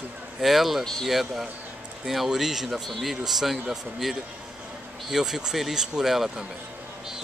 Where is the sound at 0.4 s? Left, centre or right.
Centre.